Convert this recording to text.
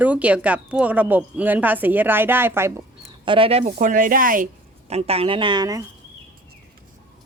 รู้เกี่ยวกับพวกระบบเงินภาษีรายได้ฝ่าย รายได้บุคคลรายได้ต่างๆ นานานะ